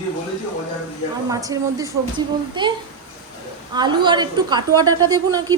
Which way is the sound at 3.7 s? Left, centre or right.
Centre.